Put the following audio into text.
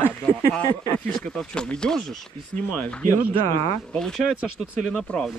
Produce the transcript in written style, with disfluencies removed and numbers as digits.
Да. А фишка-то в чем? Идешь же и снимаешь, держишь. Ну да. То есть получается, что целенаправленно.